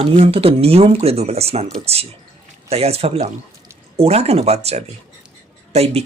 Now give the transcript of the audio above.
আমি অন্তত নিয়ম করে দুবেলা স্নান করছি। তাই আজ ভাবলাম ওরা কেন বাদ যাবে, তাই।